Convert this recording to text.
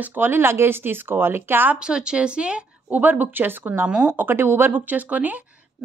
చేసుకోవాలి, లగేజ్ తీసుకోవాలి. క్యాబ్స్ వచ్చేసి ఊబర్ బుక్ చేసుకున్నాము. ఒకటి ఊబర్ బుక్ చేసుకొని.